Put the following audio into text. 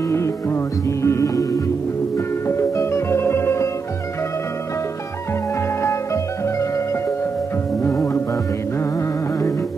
মচি। মোৰ বাবে নাই।